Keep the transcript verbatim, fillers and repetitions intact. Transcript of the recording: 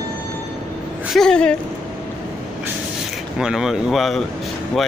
Bueno, voy a, voy a